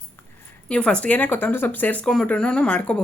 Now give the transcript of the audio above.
ನೀವು ಫಸ್ಟ್ಗೇನೆ ಕೊತ್ತಂಬರಿ ಸೊಪ್ಪು ಸೇರಿಸ್ಕೊಂಬಿಟ್ರು ಮಾಡ್ಕೋಬಹುದು.